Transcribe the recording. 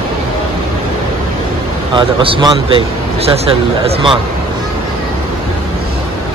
هذا عثمان بي، مسلسل عثمان.